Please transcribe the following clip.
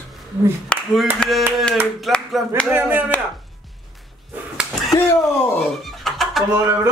Muy bien. Clap, clap, Mira, mira, mira, mira. ¡Tío! Como LeBron.